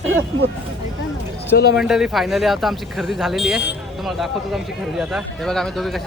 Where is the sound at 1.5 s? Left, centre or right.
Left.